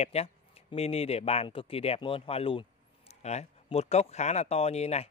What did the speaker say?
Đẹp nhá. Mini để bàn cực kỳ đẹp luôn, hoa lùn. Đấy, một cốc khá là to như thế này.